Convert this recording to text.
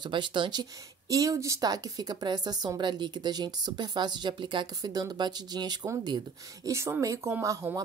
Bastante. E o destaque fica para essa sombra líquida, gente, super fácil de aplicar, que eu fui dando batidinhas com o dedo. Esfumei com o marrom.